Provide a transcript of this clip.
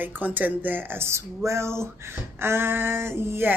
Content there as well. And yes.